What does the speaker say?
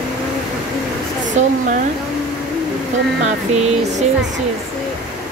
Summa fi silsil.